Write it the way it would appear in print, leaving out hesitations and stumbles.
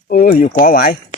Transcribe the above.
เออ อยู่กอหวาย